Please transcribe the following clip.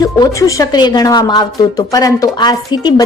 ઓછું સક્રિય ગણવામાં આવતું હતું, પરંતુ આ સ્થિતિ.